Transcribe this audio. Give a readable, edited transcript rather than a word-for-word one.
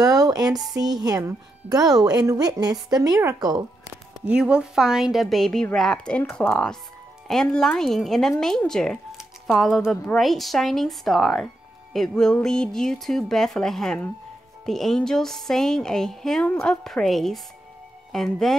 Go and see him. Go and witness the miracle. You will find a baby wrapped in cloths and lying in a manger. Follow the bright shining star. It will lead you to Bethlehem. The angels sang a hymn of praise. And then